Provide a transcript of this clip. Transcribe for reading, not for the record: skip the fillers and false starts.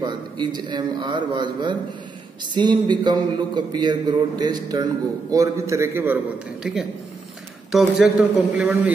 बाद, is, am, are, was, were, seem, become, look, appear, grow, taste, turn, go, और भी तरह के वर्ब होते हैं, ठीक है। तो ऑब्जेक्ट और कॉम्प्लीमेंट में।